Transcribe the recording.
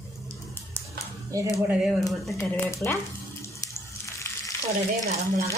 இது கூடவே ஒரு கொத்து கருவேப்பிலை, கூடவே வரமிளகா.